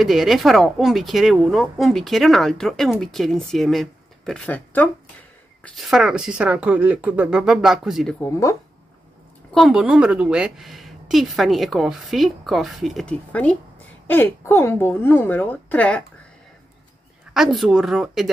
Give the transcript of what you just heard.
Vedere, farò un bicchiere uno, un bicchiere un altro e un bicchiere insieme. Perfetto. Si saranno bla bla bla, così le combo. Combo numero 2, Tiffany e Coffee, Coffee e Tiffany. E combo numero 3, azzurro ed